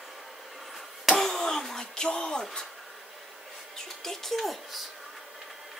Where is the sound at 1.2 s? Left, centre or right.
Centre.